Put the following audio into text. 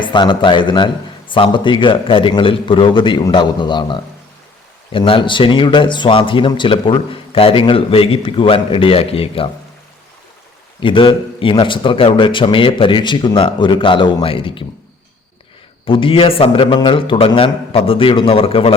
സ്ഥാനത്തായതിനാൽ സാമ്പത്തിക കാര്യങ്ങളിൽ പുരോഗതി ഉണ്ടാകുന്നതാണ്. എന്നാൽ ശനിയുടെ സ്വാധീനം ചിലപ്പോൾ കാര്യങ്ങൾ വൈകിപ്പിക്കുവാൻ ഇടയാക്കിയേക്കാം. ഇത് ഈ നക്ഷത്രക്കാരുടെ ക്ഷമയെ പരീക്ഷിക്കുന്ന ഒരു കാലവുമായിരിക്കും. പുതിയ സംരംഭങ്ങൾ തുടങ്ങാൻ പദ്ധതിയിടുന്നവർക്ക് വളരെ